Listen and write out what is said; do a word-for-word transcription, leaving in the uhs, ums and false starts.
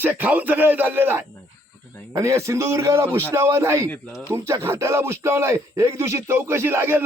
खाऊन सगळे चाललेलं आहे. आणि हे सिंधुदुर्गाला भूषणावा नाही, तुमच्या खात्याला भूषणावा नाही. एक दिवशी चौकशी लागेल.